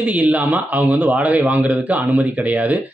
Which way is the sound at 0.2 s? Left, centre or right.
Right.